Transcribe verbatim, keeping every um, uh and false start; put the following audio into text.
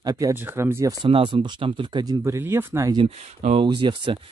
Опять же, храм Зевса назван, потому что там только один барельеф найден э, у Зевса.